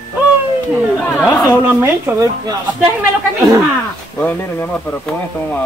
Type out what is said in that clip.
Gracias, hola Mencho, a ver. Déjenme lo que mija. Bueno, mire, mi amor, pero con esto vamos a